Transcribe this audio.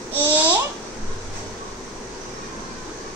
A.